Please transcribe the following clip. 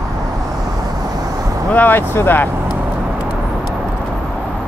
Ну, давайте сюда.